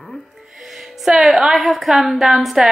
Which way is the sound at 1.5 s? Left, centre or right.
Centre.